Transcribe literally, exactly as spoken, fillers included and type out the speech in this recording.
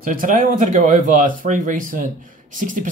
So today I wanted to go over three recent sixty percent.